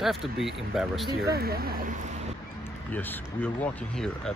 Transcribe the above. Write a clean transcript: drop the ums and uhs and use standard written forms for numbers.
Have to be embarrassed here. Yes, we are walking here at